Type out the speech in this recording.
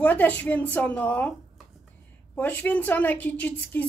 Wodę święcono, poświęcone kicicki.